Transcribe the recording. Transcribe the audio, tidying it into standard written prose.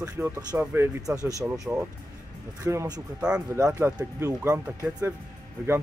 צריך להיות עכשיו ריצה של 3 שעות. תתחילו ממשהו קטן ולאט לאט תגבירו גם את הקצב וגם